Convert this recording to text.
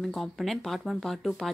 Component part 1, part 2, part